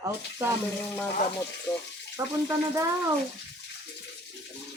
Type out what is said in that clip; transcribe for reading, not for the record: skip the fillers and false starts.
Outcome. Nandun yung mga gamot ko. Papunta na daw.